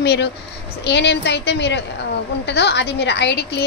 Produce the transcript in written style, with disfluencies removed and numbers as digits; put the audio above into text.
మీరు ఏ నేమ్తో అయితే మీరు ఉంటుందో అది మీరు ఐడి క్లియర్.